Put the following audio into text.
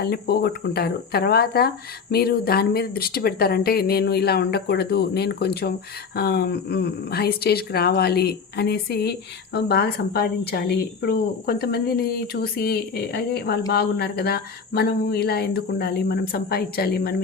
పోగొట్టుకుంటారు. తర్వాత మీరు దాని మీద దృష్టి పెడతారంటే నేను ఇలా ఉండకూడదు, నేను కొంచెం హై స్టేజ్కి రావాలి అనేసి బాగా సంపాదించాలి. ఇప్పుడు కొంతమందిని చూసి అరే వాళ్ళు బాగున్నారు కదా, మనము ఇలా ఎందుకు ఉండాలి, మనం సంపాదించాలి, మనం.